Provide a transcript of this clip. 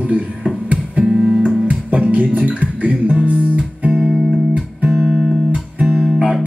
Пакетик гримас. А